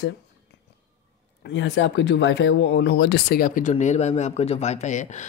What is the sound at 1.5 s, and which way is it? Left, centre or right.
Speech, left.